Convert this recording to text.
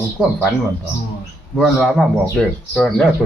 ความฝันมันต่อ บ่ว่ามาบอกเลขตัวนั้นเด้อตัว